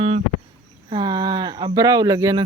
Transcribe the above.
Abraw, lagyan ng